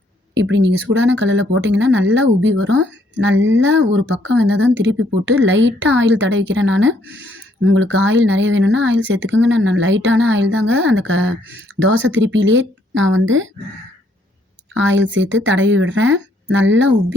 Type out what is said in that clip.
இப்படி நீங்கள் சூடான கல்லில் போட்டிங்கன்னா நல்லா உப்பி வரும். நல்லா ஒரு பக்கம் வெந்ததும் திருப்பி போட்டு லைட்டாக ஆயில் தடவிக்கிறேன் நான். உங்களுக்கு ஆயில் நிறைய வேணும்னா ஆயில் சேர்த்துக்கோங்க. நான் லைட்டான ஆயில் தாங்க. அந்த தோசை திருப்பிலே நான் வந்து ஆயில் சேர்த்து தடவி விடுறேன். நல்லா உப்பி.